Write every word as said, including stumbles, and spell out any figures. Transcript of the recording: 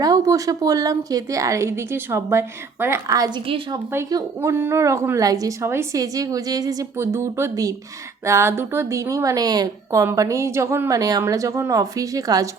আমরাও বসে পড়লাম খেতে। আর এইদিকে সবাই, মানে আজকে সবাইকে অন্য রকম লাগছে, সবাই সেজে গুজে এসেছে। দুটো দিন, দুটো দিনই মানে কোম্পানি যখন, মানে আমরা যখন অফিসে কাজ।